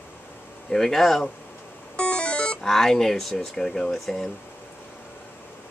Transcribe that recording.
Here we go. I knew she was going to go with him.